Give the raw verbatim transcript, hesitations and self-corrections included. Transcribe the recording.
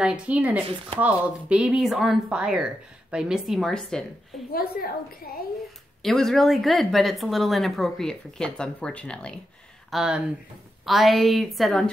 nineteen, and it was called Babies on Fire by Missy Marston. Was it okay? It was really good, but it's a little inappropriate for kids, unfortunately. Um, I said on